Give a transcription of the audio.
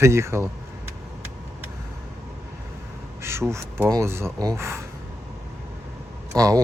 Приїхало. Шуф, пауза, off. А, о,